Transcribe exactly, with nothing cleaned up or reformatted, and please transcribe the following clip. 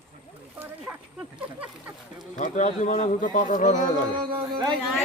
সাথে আছি মানে দুটো পাকা ঘর হয়ে গেল।